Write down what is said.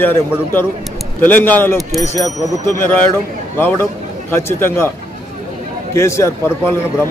ఎంబడి ఉంటారు. తెలంగాణలో కేసీఆర్ ప్రభుత్వమే రావడం ఖచ్చితంగా కేసీఆర్ పరిపాలన.